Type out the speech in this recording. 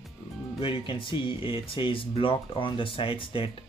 Where you can see it says blocked on the sites that